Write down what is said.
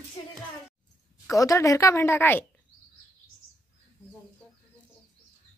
कोतरा ढेरका भंडा काय?